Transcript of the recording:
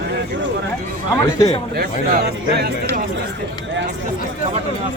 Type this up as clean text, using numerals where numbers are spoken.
হয়েছে?